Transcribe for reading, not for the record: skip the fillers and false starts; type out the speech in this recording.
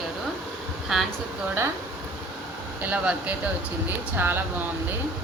Hands కూడా ఇలా work అయితే వచ్చింది, చాలా బాగుంది.